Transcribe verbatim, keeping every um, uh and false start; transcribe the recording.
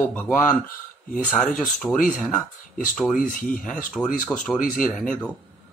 भगवान, ये सारे जो स्टोरीज हैं ना, ये स्टोरीज ही हैं, स्टोरीज को स्टोरीज ही रहने दो।